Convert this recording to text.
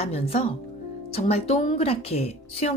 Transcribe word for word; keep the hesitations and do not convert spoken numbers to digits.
하면서 정말 동그랗게 수영.